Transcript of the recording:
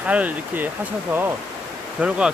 잘 이렇게 하셔서 결과.